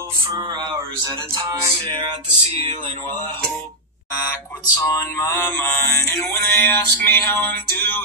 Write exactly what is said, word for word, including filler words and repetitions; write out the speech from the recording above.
For hours at a time, stare at the ceiling while I hold back what's on my mind. And when they ask me how I'm doing.